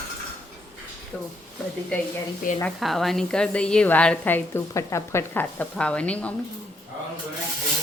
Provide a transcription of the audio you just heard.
તો બધી તૈયારી પહેલાં ખાવાની કરી દઈએ, વાર થાય તો ફટાફટ ખાતા ફાવે, નહીં મમ્મી? ખાવાનું બનાવી.